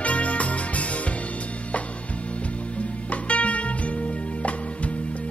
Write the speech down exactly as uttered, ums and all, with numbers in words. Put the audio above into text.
(no speech)